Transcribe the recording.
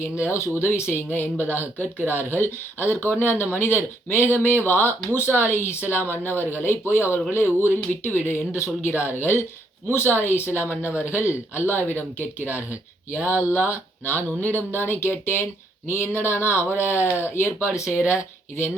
ஏதாவது உதவி செய்யுங்க என்பதாக கேட்கிறார்கள். அதற்கு உடனே அந்த மனிதர், மேகமே வா, மூசா அலைஹிஸ்ஸலாம் அன்னவர்களை போய் அவர்களை ஊரில் விட்டுவிடு என்று சொல்கிறார்கள். மூசா அலைஹிஸ்ஸலாம் அன்னவர்கள் அல்லாஹ்விடம் கேட்கிறார்கள், யா அல்லாஹ், நான் உன்னிடம்தானே கேட்டேன், நீ என்னடானா அவரை ஏற்பாடு செய்கிற, இது என்ன?